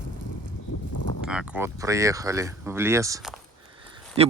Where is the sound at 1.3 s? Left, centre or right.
Centre.